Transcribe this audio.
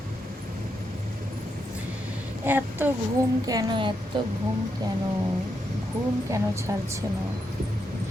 এত ঘুম কেন, এত ঘুম কেন, ঘুম কেন ছাড়ছে না?